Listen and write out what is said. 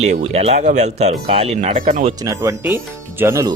లేవు. ఎలాగ వెళ్తారు? కాలి నడకన వచ్చినటువంటి జనులు.